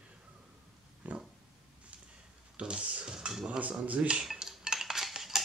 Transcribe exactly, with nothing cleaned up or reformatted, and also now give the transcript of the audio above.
Ja, das war's an sich.